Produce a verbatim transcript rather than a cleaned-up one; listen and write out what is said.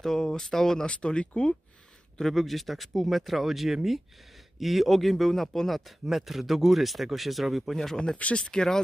To stało na stoliku, który był gdzieś tak z pół metra od ziemi i ogień był na ponad metr do góry z tego się zrobił, ponieważ one wszystkie razem.